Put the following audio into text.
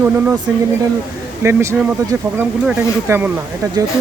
অন্যান্য single needle plane মেশিনের মতো যে প্রোগ্রামগুলো, এটা কিন্তু তেমন না। এটা যেহেতু